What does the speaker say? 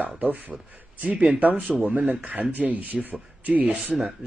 到佛的。即便当时我们能看见一些佛，这也是呢。